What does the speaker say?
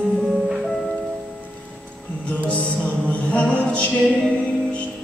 Though some have changed.